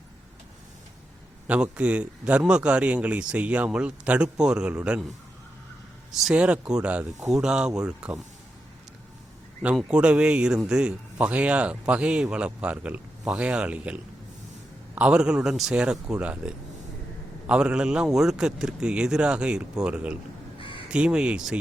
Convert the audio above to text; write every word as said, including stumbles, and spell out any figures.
நமக்கு தர்ம காரியங்களை செய்யாமல் தடுப்பவர்களுடன் சேரக்கூடாது. கூடா ஒழுக்கம். நம் கூடவே இருந்து பகையா பகையை வளர்ப்பார்கள் பகையாளிகள். அவர்களுடன் சேரக்கூடாது. அவர்களெல்லாம் ஒழுக்கத்திற்கு எதிராக இருப்பவர்கள், தீமையை செய்ய.